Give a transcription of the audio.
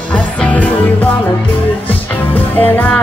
I've seen you on the beach, and I.